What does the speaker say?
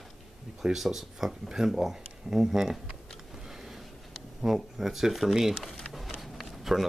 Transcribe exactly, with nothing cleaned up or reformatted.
You play yourself some fucking pinball. Mm-hmm. Well, that's it for me. For another.